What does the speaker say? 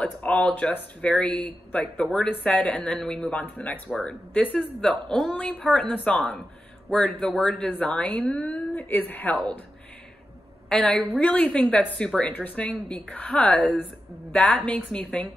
It's all just very, like, the word is said and then we move on to the next word. This is the only part in the song where the word design is held. And I really think that's super interesting because that makes me think